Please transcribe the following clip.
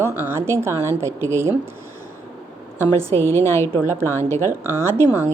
ആദ്യം കാണാൻ പറ്റുകയും നമ്മൾ സെയിലിനായിട്ടുള്ള പ്ലാന്റുകൾ ആദ്യം വാങ്ങി.